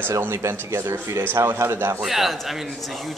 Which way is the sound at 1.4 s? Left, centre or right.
Right.